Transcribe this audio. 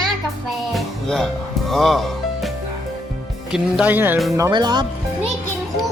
กาแฟ เนี่ยอ๋อ กินได้ที่ไหนน้องไม่รับ นี่กินคู่